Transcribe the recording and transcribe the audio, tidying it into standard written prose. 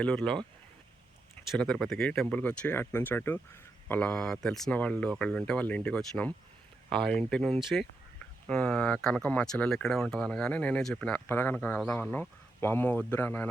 ఏలూరులో చిన్న తిరుపతికి టెంపుల్కి వచ్చి అటు నుంచి అటు వాళ్ళ తెలిసిన వాళ్ళు ఒకళ్ళు ఉంటే వాళ్ళ ఇంటికి వచ్చినాం. ఆ ఇంటి నుంచి కనకం మా చెల్లెలు ఇక్కడే ఉంటుంది అనగానే నేనే చెప్పిన, పద కనకం వెళ్దాం అన్నాం. వామ్మో వద్దురా నాయన.